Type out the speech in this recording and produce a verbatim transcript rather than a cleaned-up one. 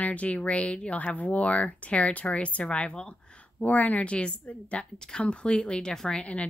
Energy, raid, you'll have war, territory, survival. War energy is completely different in a